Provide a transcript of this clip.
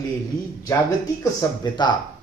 जागतिक सभ्यता.